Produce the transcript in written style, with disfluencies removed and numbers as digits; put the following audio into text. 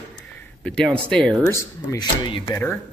But downstairs, let me show you better.